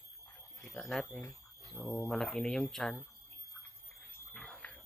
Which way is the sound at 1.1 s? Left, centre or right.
Left.